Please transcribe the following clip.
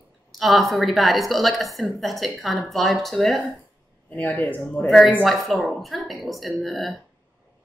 Oh, I feel really bad. It's got like a synthetic kind of vibe to it. Any ideas on what it is? Very white floral. I'm trying to think what's in the...